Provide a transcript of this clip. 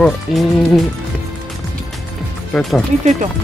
I to je to. I to je to.